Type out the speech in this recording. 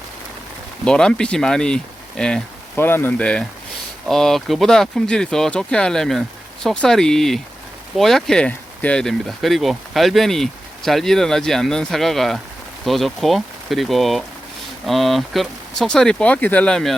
노란빛이 많이 돌았는데 그보다 품질이 더 좋게 하려면 속살이 뽀얗게 되어야 됩니다. 그리고 갈변이 잘 일어나지 않는 사과가 더 좋고, 그리고 속살이 뽀얗게 되려면.